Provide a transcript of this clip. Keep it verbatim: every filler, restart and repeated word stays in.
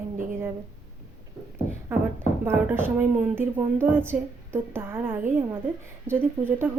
লেগে যাবে। আবার বারোটার সময় মন্দির বন্ধ আছে, তো তার আগেই আমাদের যদি পুজোটা।